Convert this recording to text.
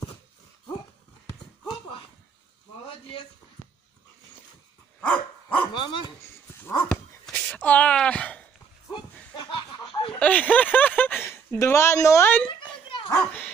Хоп. Хопа. Молодец. Мама. А. 2-0.